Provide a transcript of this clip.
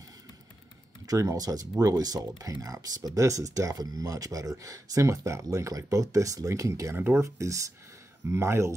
Dream also has really solid paint apps, but this is definitely much better. Same with that Link. Like, both this Link and Ganondorf is miles.